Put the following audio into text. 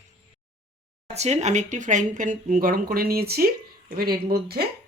পাচ্ছেন আমি একটি ফ্রাইং প্যান গরম করে নিয়েছি। এবার এর মধ্যে